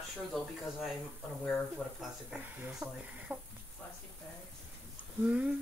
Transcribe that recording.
Sure though, because I'm unaware of what a plastic bag feels like. Plastic bags.